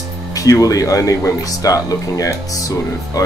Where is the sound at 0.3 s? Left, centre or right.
Left.